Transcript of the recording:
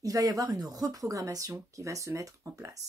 Il va y avoir une reprogrammation qui va se mettre en place.